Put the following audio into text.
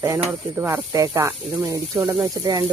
ഞാനോർത്ത് ഇത് വറുത്തേക്കാം. ഇത് മേടിച്ചുകൊണ്ടെന്ന് വെച്ചിട്ട് 2